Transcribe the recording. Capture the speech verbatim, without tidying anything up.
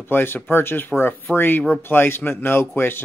Place of purchase for a free replacement, no questions.